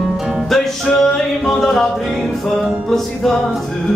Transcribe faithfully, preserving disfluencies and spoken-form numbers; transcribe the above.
Deixei-me andar à deriva pela cidade.